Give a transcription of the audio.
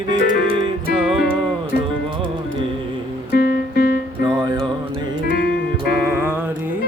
ঝড় বহে, নয়নে বারি।